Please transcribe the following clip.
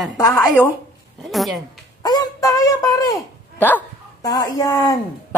Tae, oh. Ano yan? Ayan, tae yan, pare. Ta? Tae yan.